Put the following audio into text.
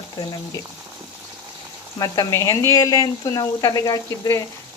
ನಮಗೆ. ಮತ್ತು ಮೆಹಂದಿ ಎಲೆ ಅಂತೂ ನಾವು ತಲೆಗೆ ಹಾಕಿದರೆ.